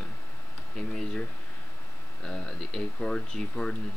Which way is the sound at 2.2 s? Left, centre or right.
Centre.